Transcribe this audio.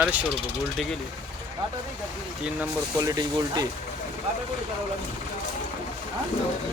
400 रुपये गोल्टी गेली. 3 number quality गोल्टी.